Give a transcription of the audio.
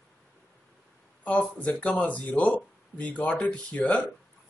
of z comma 0, we got it here.